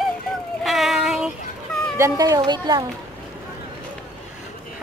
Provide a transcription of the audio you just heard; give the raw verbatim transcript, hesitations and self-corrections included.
Hi! Diyan kayo, wait lang.